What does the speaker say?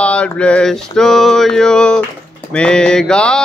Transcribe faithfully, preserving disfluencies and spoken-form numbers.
God bless to you. May God.